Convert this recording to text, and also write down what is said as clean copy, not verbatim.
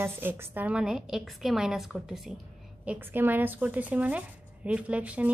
X, তার মানে এক্সকে মাইনাস করতেছি, এক্সকে মাইনাস করতেছি মানে রিফ্লেকশন।